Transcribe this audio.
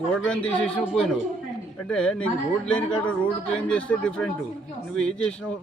రోడ్లను తీసేసిన పోయినావు అంటే నీకు రోడ్డు లేని కాడ రోడ్డు క్లెయిమ్ చేస్తే డిఫరెంట్. నువ్వు ఏం చేసినావు?